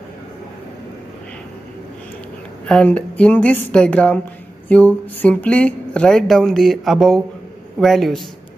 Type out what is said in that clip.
And in this diagram you simply write down the above values.